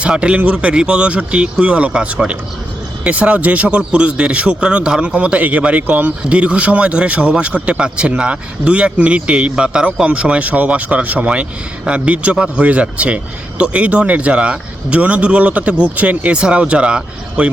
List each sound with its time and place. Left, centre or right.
0.2 s a man's voice: right